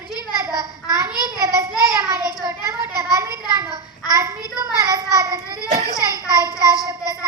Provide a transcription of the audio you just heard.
गुरुजींवर्ग आणि इथे बसलेल्या माझ्या छोट्या मोठ्या बालमित्रांनो, आज मी तुम्हाला स्वातंत्र्य दिनाविषयी काही चार शब्द.